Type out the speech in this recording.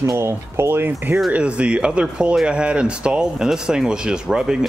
Pulley. Here is the other pulley I had installed, and this thing was just rubbing